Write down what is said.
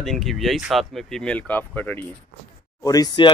दिन की भी आई, साथ में फीमेल काफ कटड़ी है। और इससे।